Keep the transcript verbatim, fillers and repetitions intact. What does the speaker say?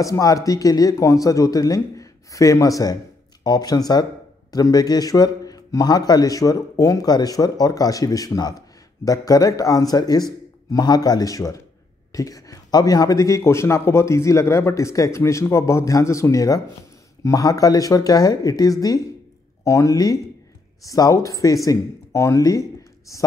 भस्म आरती के लिए कौन सा ज्योतिर्लिंग फेमस है? Option are Trimbakeshwar, Mahakaleshwar, Omkareshwar और Kashi Vishwanath. The correct answer is Mahakaleshwar. ठीक है, अब यहाँ पे देखिए क्वेश्चन आपको बहुत इजी लग रहा है, बट इसका एक्सप्लेनेशन को आप बहुत ध्यान से सुनिएगा। महाकालेश्वर क्या है? It is the only south facing only.